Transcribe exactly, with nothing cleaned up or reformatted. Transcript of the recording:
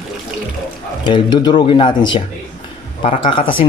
Dahil dudurugin natin siya. Para kakatasin.